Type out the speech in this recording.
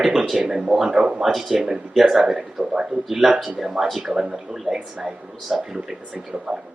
Multiple chairman Mohan Rao, మాజీ chairman Vidyasagar రెడ్డితో పాటు జిల్లాకు చెందిన మాజీ గవర్నర్లు, లయన్స్ నాయకులు, సభ్యులు పెద్ద సంఖ్యలో పాల్గొన్నారు.